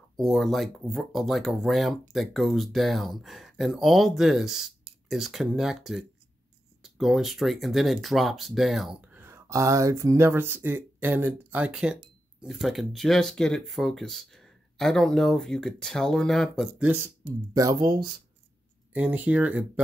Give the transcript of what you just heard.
Or like a ramp that goes down. And all this is connected, going straight, and then it drops down. I've never, and it, I can't, if I could just get it focused. I don't know if you could tell or not, but this bevels in here, it